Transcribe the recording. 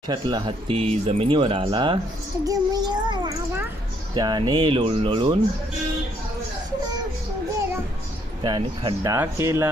आकाशातला हत्ती जमिनीवर आला. जमिनीवर आला. त्याने लोळून लोळून गेला. त्याने खड्डा केला.